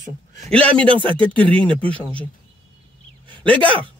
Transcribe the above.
Il a mis dans sa tête que rien ne peut changer. Les gars,